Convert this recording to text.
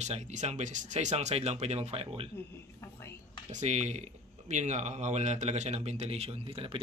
Side. Isang beses, sa isang side lang pwede mag-firewall. Okay. Kasi, yun nga, mawala na talaga siya ng ventilation. Hindi ka na pwede.